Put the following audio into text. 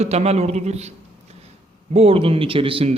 Temel ordudur. Bu ordunun içerisinde